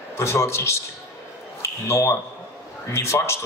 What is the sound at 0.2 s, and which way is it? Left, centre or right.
Speech, left.